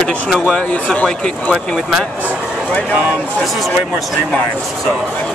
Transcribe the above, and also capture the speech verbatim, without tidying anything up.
Traditional work, sort of working, working with Macs? Um, this is way more streamlined, so.